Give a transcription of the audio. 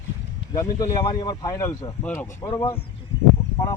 જમીન તો લેવાની અમારે ફાઇનલ છે. બરોબર. બરોબર, પણ.